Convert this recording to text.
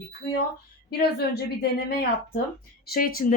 Yıkıyor. Biraz önce bir deneme yaptım. Şey içinde.